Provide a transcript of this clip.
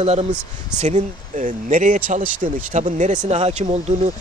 Hocalarımız senin nereye çalıştığını, kitabın neresine hakim olduğunu.